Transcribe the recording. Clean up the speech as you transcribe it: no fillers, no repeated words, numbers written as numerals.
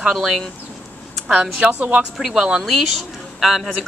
Cuddling. She also walks pretty well on leash, has a